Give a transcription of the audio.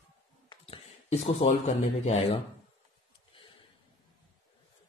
इसको सॉल्व करने पे क्या आएगा?